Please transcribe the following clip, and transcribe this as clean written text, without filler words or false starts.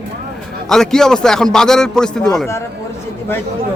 আচ্ছা, কি অবস্থা এখন বাজারের পরিস্থিতি বলেন। পরিস্থিতি ভাই।